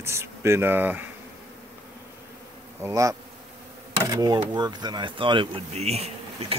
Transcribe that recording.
It's been a lot more work than I thought it would be because